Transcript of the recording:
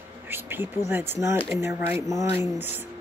There's people that's not in their right minds.